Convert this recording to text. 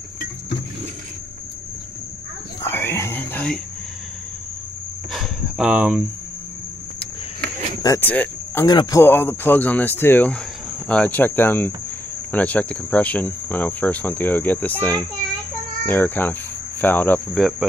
All right, hand tight. That's it. I'm gonna pull all the plugs on this too. I checked them when I checked the compression when I first went to go get this thing. They were kind of fouled up a bit, but.